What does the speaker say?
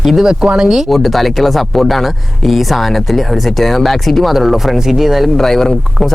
ഇത് വെക്കുവാണെങ്കിൽ തലയ്ക്കുള്ള സപ്പോർട്ടാണ് ഈ സാധനത്തിൽ അവർ സെറ്റ് ചെയ്യുന്നത്. ബാക്ക് സീറ്റ് മാത്രമേ ഉള്ളൂ, ഫ്രണ്ട് സീറ്റ് ചെയ്താലും ഡ്രൈവർക്കും.